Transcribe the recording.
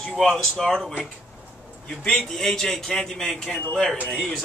You are the star of the week. You beat the AJ Candyman Candelaria. Now, he was